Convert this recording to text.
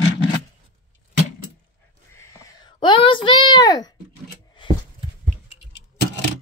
We're almost there!